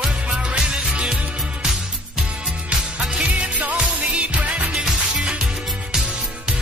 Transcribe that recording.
Work, my rent is due. My kids all need brand new shoes.